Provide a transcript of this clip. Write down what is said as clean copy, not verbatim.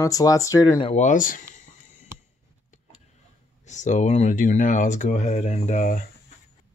It's a lot straighter than it was. So what I'm going to do now is go ahead and